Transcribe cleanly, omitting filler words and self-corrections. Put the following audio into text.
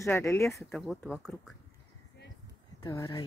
Жали лес, это вот вокруг этого района.